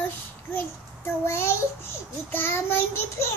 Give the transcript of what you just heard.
Straight away, you got my.